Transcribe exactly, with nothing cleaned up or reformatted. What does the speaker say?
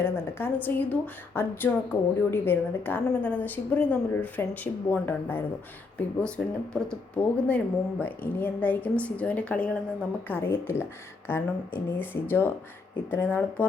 വരുന്നുണ്ട്. കാരണം ശ്രീതു അർജുനൊക്കെ ഓടി ഓടി വരുന്നുണ്ട്. കാരണം എന്താണെന്ന് വെച്ചാൽ ഇവർ തമ്മിലൊരു ഫ്രണ്ട്ഷിപ്പ് ബോണ്ട് ഉണ്ടായിരുന്നു ബിഗ് ബോസ് വീടിന് പുറത്ത് പോകുന്നതിന് മുമ്പ്. ഇനി എന്തായിരിക്കും സിജോന്റെ കളികളെന്ന് നമുക്കറിയത്തില്ല. കാരണം ഇനി സിജോ ഇത്രയും നാൾ.